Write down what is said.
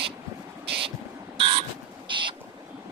(no speech)